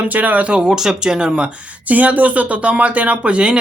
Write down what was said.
Channel અથવા WhatsApp ચેનલમાં. જી હા દોસ્તો, તો તમારે તેના પર જઈને.